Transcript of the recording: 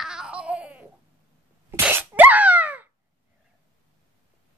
Да!